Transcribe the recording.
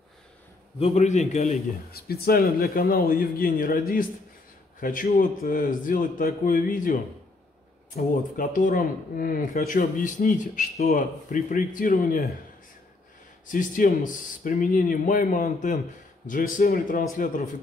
Добрый день, коллеги! Специально для канала Евгений Радист хочу вот сделать такое видео, вот, в котором хочу объяснить, что при проектировании систем с применением MIMO антенн, GSM ретрансляторов и